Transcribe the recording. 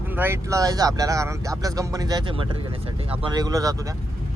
राईटला जायचं आपल्याला, कारण आपल्याच कंपनीत जायचं मटेरियल घेण्यासाठी. आपण रेग्युलर जातो त्या.